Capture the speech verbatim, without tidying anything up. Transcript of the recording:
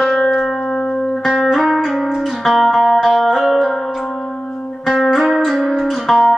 (no speech)